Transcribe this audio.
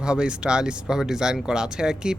স্টাইলিশভাবে design করা আছে। একই।